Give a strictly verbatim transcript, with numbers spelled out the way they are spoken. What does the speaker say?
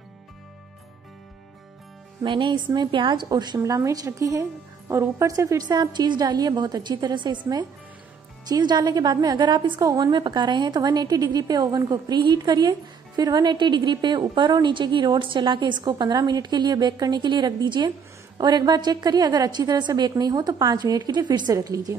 मैंने इसमें प्याज और शिमला मिर्च रखी है और ऊपर से फिर से आप चीज़ डालिए बहुत अच्छी तरह से। इसमें चीज़ डालने के बाद में अगर आप इसको ओवन में पका रहे हैं तो एक सौ अस्सी डिग्री पे ओवन को प्री हीट करिए, फिर एक सौ अस्सी डिग्री पे ऊपर और नीचे की रोड्स चला के इसको पंद्रह मिनट के लिए बेक करने के लिए रख दीजिए और एक बार चेक करिए, अगर अच्छी तरह से बेक नहीं हो तो पाँच मिनट के लिए फिर से रख लीजिए।